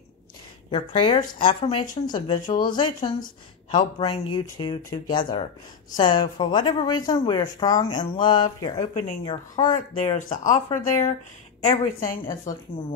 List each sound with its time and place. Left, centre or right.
0.7 s speech: left
10.2 s a woman's voice: left
11.6 s a woman's voice: left
12.5 s speech: centre